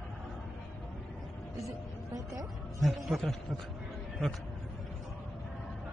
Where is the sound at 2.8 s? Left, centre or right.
Centre.